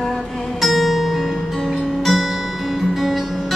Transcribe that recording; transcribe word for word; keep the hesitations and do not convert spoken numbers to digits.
で。